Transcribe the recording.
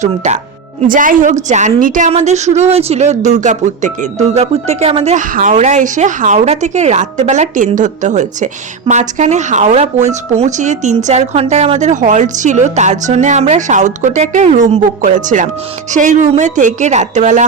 রুমটা। যাই হোক, জার্নিটা আমাদের শুরু হয়েছিল দুর্গাপুর থেকে। দুর্গাপুর থেকে আমাদের হাওড়া এসে হাওড়া থেকে রাত্রেবেলা ট্রেন ধরতে হয়েছে। মাঝখানে হাওড়া পৌঁছিয়ে 3-4 ঘন্টার আমাদের হল্ট ছিল, তার জন্য আমরা সাউথ কোর্টে একটা রুম বুক করেছিলাম। সেই রুমে থেকে রাত্রেবেলা।